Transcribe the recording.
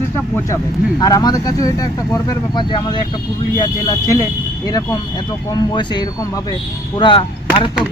পৌঁছাবে। আর আমাদের কাছেও এটা একটা গর্বের ব্যাপার যে আমাদের একটা পুরুলিয়া জেলার ছেলে এরকম এত কম বয়সে এরকমভাবে পুরা ভারত।